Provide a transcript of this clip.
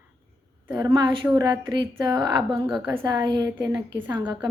तर महाशिवरात्रीचं अभंग कसा आहे ते नक्की सांगा.